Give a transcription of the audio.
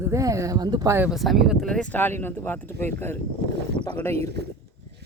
வந்து இப்போ சமீபத்தில் ஸ்டாலின் வந்து பார்த்துட்டு போயிருக்காரு. அந்த ஃபோட்டோ கூட இருக்குது.